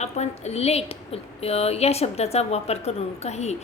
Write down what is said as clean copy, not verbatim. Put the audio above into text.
आपण लेट या शब्दाचा वापर करून काही.